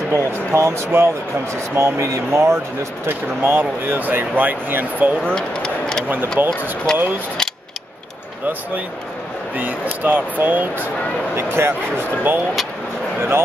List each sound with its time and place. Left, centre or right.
0.1 s speech: right
3.1 s speech: right
5.2 s a sound: centre
6.4 s speech: right
6.9 s speech: centre
9.6 s speech: right
11.3 s speech: right